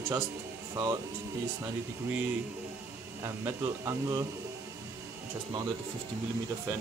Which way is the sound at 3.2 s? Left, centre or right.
Centre.